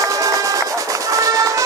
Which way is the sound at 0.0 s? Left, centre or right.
Right.